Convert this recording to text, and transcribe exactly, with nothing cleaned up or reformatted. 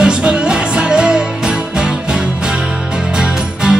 Je me laisse aller.